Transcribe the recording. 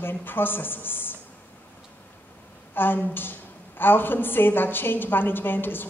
Processes. And I often say that change management is